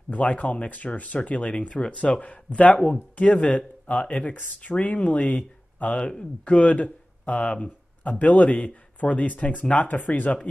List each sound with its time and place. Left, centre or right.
0.1 s speech: left